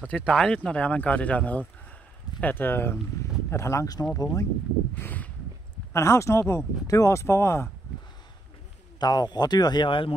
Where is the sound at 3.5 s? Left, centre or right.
Left.